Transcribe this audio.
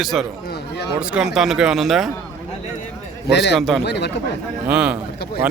ఇస్తారు. పొడుచుకొని తనుకు ఏమైనా ఉందా? పొడుచుకొని తనుకు. పని.